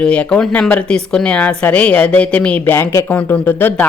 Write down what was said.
Account number తీసుకున్నా సరే ఏదైతే మీ బ్యాంక్ అకౌంట్ ఉంటుందో.